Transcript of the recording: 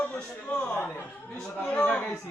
পুষ্প।